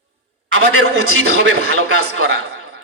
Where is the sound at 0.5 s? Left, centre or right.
Right.